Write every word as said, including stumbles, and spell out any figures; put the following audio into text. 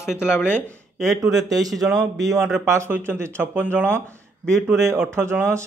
ହୋଇଥିଲା ବେଳେ ଏ ଟୁରେ ତେଇଶ ଜଣ, ବି ୱାନ୍ରେ ପାସ୍ ହୋଇଛନ୍ତି ଛପନ ଜଣ, ବି ଟୁରେ ଅଠର ଜଣ।